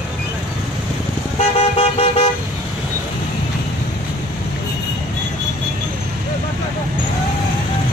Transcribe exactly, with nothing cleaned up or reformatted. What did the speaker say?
(no speech)